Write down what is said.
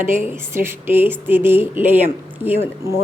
സൃഷ്ടി, സ്ഥിതി, ലയം ഈ.